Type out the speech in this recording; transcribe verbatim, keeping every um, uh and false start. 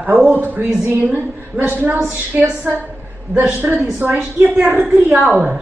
A haute cuisine, mas que não se esqueça das tradições e até recriá-las.